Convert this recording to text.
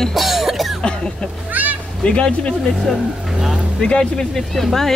Regards, Miss Lechon. Regards, Miss Lechon. Bye.